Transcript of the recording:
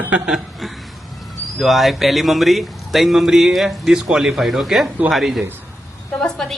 જો આ એક પહેલી મમરી, ત્રણ મમરી એ ડિસ્કોલિફાઈડ. ઓકે, તું હારી જઈશ. તો બસ પતી.